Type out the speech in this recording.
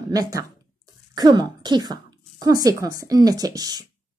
متى. Comment كيف. Conséquences النتائج.